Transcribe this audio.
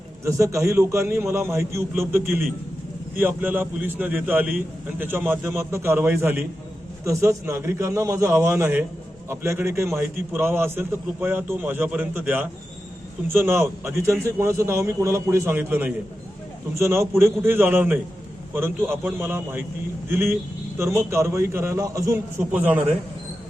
जसं काही लोकांनी मला माहिती उपलब्ध केली, ती आपल्याला पोलिसना देता आली आणि त्याच्या माध्यमातून कारवाई झाली, तसंच नागरिकांना माझं आवाहन आहे, आपल्याकडे काही माहिती पुरावा असेल तर कृपया तो माझ्यापर्यंत द्या. तुमचं नाव, आधीच्यांचे कोणाचं नाव मी कोणाला पुढे सांगितलं नाहीये, तुमचं नाव पुढे कुठेही जाणार नाही, परंतु आपण मला माहिती दिली तर मग कारवाई करायला अजून सोपं जाणार आहे.